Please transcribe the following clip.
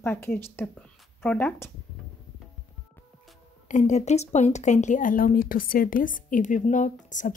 Package the product. And at this point, kindly allow me to say this: if you've not